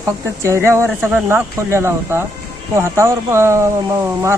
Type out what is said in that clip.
फक्त चेहऱ्यावर सगळं नाक फोडलेला होता, तो हातावर मार.